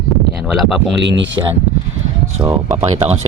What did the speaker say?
Ayan, wala pa pong linis yan. So papakita ko sa